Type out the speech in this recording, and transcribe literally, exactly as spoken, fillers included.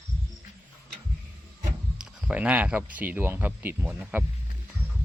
ไฟหน้าครับสี่ดวงครับติดหมดนะครับ